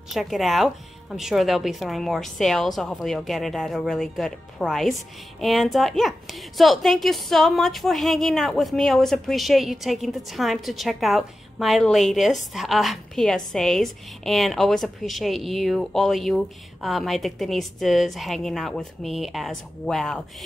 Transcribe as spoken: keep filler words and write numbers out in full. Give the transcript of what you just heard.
Check it out. I'm sure they'll be throwing more sales, so hopefully you'll get it at a really good price. And uh, yeah, so thank you so much for hanging out with me. I always appreciate you taking the time to check out my latest uh, P S As, and always appreciate you, all of you, uh, my Addictionistas, hanging out with me as well.